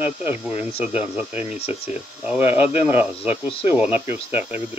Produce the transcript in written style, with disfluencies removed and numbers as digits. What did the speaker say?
Теж був інцидент за 3 місяці, але один раз закусило напівстерте від.